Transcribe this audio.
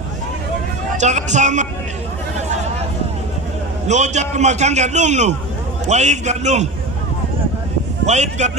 Caqasaa malee. Nu hojja arma kan gadhumnu wayiif gadhum. Wayiif gadhum.